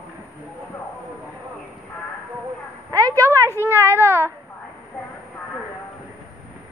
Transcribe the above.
哎，900型来了。